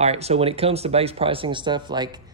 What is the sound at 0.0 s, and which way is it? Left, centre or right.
Speech, centre.